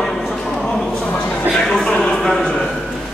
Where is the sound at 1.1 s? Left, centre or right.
Left.